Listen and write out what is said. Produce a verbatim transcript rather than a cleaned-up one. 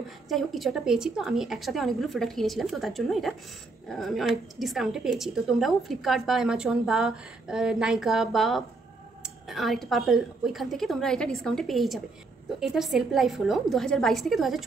যাই হোক, কিছু একটা পেয়েছি। তো আমি একসাথে অনেকগুলো প্রোডাক্ট কিনেছিলাম, তো তার জন্য এটা আমি অনেক ডিসকাউন্টে পেয়েছি। তো তোমরাও ফ্লিপকার্ট বা অ্যামাজন বা নাইকা বা আরেকটা পার্পল, ওইখান থেকে তোমরা এটা ডিসকাউন্টে পেয়েই যাবে। তো এটার সেলফ লাইফ হলো দু হাজার বাইশ থেকে দু হাজার।